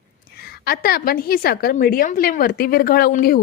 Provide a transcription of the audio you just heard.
आता आपण ही साखर मीडियम फ्लेमवरती विरघळवून घेऊ.